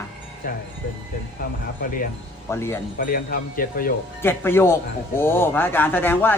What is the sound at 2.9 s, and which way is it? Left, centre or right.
Speech, left.